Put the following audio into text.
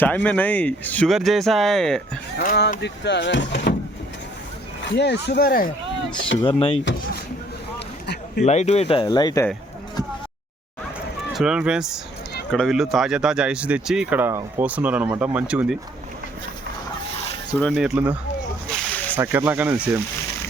चाय में नहीं, शुगर जैसा है। हाँ, दिखता है। ये शुगर है। शुगर नहीं, లైట్ వెయిట్ है, లైట్ है. చూడండి ఫ్రెండ్స్, ఇక్కడ వీళ్ళు తాజా తాజా ఐస్ తెచ్చి ఇక్కడ పోస్తున్నారు అనమాట. మంచిగా ఉంది. చూడండి ఎట్లుందో, చక్కెర లాగానే సేమ్.